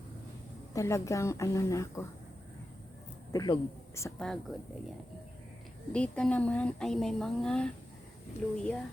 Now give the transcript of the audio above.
Talagang ano na ako, tulog sa pagod. Ayan. Dito naman ay may mga luya.